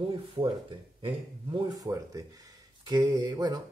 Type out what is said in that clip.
Muy fuerte, muy fuerte. Que bueno,